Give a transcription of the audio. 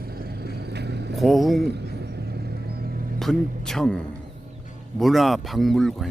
고흥 분청 문화박물관.